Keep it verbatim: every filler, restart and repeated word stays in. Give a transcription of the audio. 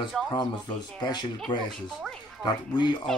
Has promised us special graces that we.